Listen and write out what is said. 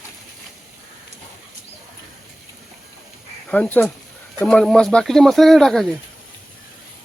हा, चल. तर मग बाकीचे मसाले कधी टाकायचे?